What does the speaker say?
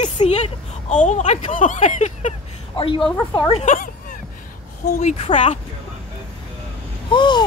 You see it? Oh my God. Are you over far enough? Holy crap. Oh.